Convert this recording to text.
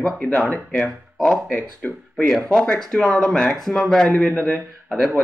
ഇതാണ് F of X to. അപ്പോൾ F of X to ആണ് അവിടെ മാക്സിമം വാല്യൂ വരുന്നത്. അതേപോലെ.